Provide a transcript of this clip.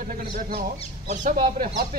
बैठा हो और सब आपरे हाथे।